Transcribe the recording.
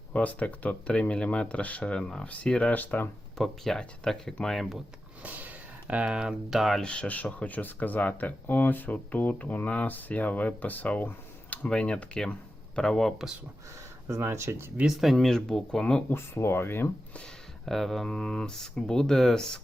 Хвостик то 3 мм ширина. Всі решта по 5, так як має бути. Далі, що хочу сказати. Ось отут у нас я виписав винятки правопису. Значить, відстань між буквами у слові буде.